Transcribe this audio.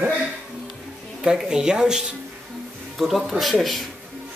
Kijk, en juist door dat proces.